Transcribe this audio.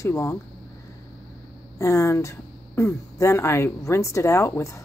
Too long. And then I rinsed it out with